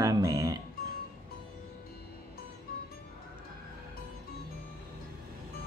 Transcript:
Ba mẹ.